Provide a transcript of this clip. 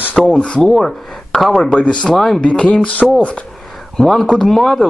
Stone floor covered by the slime became soft. One could model.